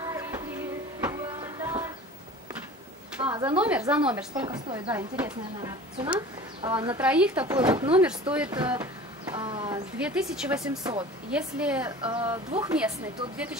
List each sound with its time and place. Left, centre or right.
0.0 s a sound: centre
3.3 s a woman's voice: centre
4.5 s a woman's voice: centre
4.9 s a woman's voice: centre
8.6 s a sound: centre
9.9 s a woman's voice: centre
10.8 s a woman's voice: centre
11.2 s a woman's voice: centre
12.0 s a woman's voice: centre
12.5 s a woman's voice: centre